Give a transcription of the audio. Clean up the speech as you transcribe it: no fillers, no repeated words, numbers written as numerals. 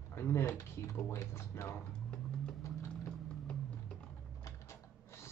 I'm gonna keep away the snow.